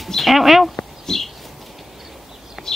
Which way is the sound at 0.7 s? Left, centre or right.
Centre.